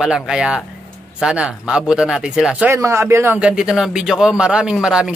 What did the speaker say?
Pa lang, kaya sana maabutan natin sila. So ayan mga kabiyel, no, hanggang dito na ang video ko. Maraming maraming